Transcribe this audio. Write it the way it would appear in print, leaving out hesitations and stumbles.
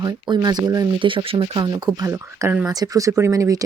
হয়, ওই মাছগুলো এমনিতেই সবসময় খাওয়ানো খুব ভালো, কারণ মাছে প্রচুর পরিমাণে।